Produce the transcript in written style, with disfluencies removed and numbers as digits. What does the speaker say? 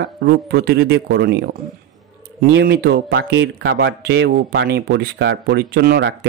রোগ প্রতিরোধে করণীয়: নিয়মিত পাখির খাবার ট্রে ও পানি পরিষ্কার পরিচ্ছন্ন রাখতে।